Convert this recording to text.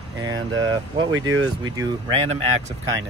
And what we do is we do random acts of kindness.